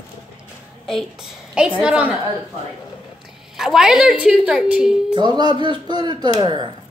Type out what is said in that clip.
8. Eight's not on the other plate. Why are there two 13s? Because I just put it there.